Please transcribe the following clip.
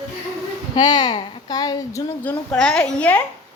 হ্যাঁ, ঝুনুক ঝুনুক করে ইয়ে।